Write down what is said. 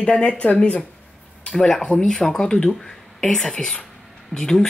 Danettes maison. Voilà, Romy fait encore dodo. Et ça fait... Dis donc,